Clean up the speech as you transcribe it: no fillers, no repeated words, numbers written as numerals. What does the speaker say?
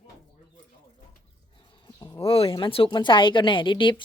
โอ้ย ให้มันสุกมันใสก่อนแหน่ ดิบๆ